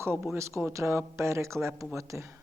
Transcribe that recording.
Обов'язково треба переклепувати.